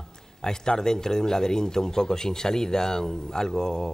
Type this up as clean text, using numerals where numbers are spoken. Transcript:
estar dentro de un laberinto un poco sin salida, algo.